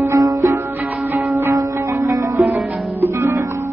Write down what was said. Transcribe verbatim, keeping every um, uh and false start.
(no speech)